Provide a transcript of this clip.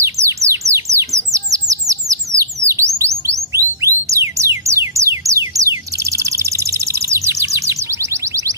(no speech)